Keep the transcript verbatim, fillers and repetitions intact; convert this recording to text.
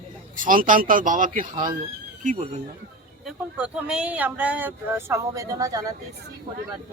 সন্তান তার বাবাকে হারালো, কি বলবেন না? দেখুন, প্রথমেই আমরা আহ, সমবেদনা জানাতে এসেছি পরিবারকে।